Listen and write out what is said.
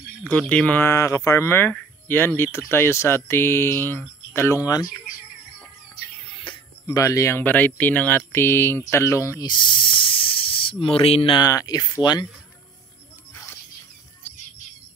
Good day mga ka-farmer. Yan, dito tayo sa ating talungan. Bali, ang variety ng ating talong is Morena F1.